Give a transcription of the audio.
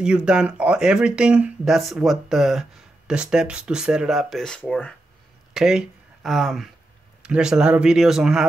You've done everything. That's what the steps to set it up is for. Okay, there's a lot of videos on how